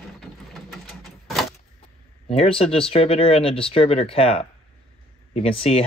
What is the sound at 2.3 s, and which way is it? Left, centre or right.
Speech, centre.